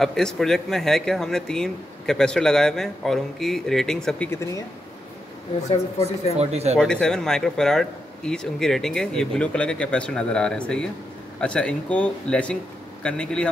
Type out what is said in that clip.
अब इस प्रोजेक्ट में है क्या, हमने 3 कैपेसिटर लगाए हुए हैं और उनकी रेटिंग सबकी कितनी है? 47 माइक्रोफैराड ईच उनकी रेटिंग है। ये ब्लू कलर के कैपेसिटर नज़र आ रहे हैं, सही है। अच्छा, इनको लैचिंग करने के लिए हम